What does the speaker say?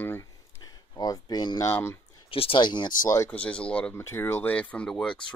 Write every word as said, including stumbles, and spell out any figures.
I've been um, just taking it slow because there's a lot of material there from to work through.